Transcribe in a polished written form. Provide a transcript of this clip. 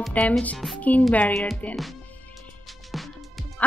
Damaged skin barrier then.